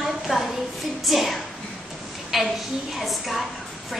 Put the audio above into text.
My buddy Fidel, and he has got a friend.